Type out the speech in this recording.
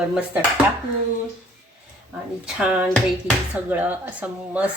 मस्त टाकून आणि छानपैकी सगळं असं मस्त.